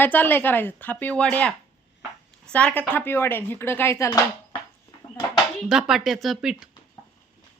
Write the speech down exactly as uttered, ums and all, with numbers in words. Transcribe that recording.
काय चाललंय करायचं? थापी वड्या, सारख्या थापी वड्या. इकडं काय चाललंय? धपाट्याचं पीठ.